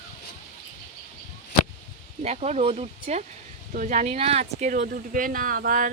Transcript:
দেখো রোদ উঠছে, তো জানি না আজকে রোদ উঠবে না আবার।